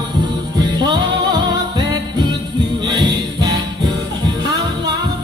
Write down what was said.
Oh, that good news.